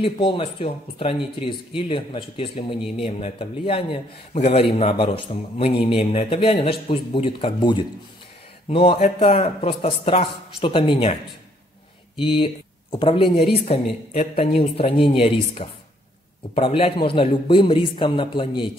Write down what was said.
Или полностью устранить риск, или, значит, если мы не имеем на это влияние, мы говорим наоборот, что мы не имеем на это влияние, значит, пусть будет как будет. Но это просто страх что-то менять. И управление рисками – это не устранение рисков. Управлять можно любым риском на планете.